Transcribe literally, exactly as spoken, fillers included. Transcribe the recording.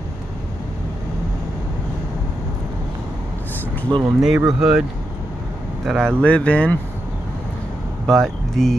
This is a little neighborhood that I live in, but the